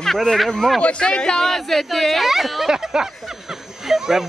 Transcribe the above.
Mbwelelemo. 48 hours a day. We have